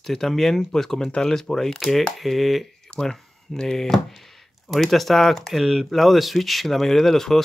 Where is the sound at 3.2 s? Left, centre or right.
Centre.